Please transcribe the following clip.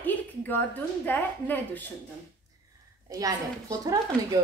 İlk gördüğünde ne düşündün? Yani fotoğrafını.